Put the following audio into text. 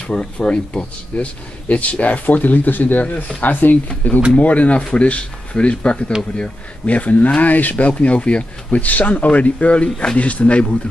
For in pots. Yes, it's 40 liters in there. Yes. I think it will be more than enough for this bucket over there. We have a nice balcony over here with sun already early. This is the neighborhood.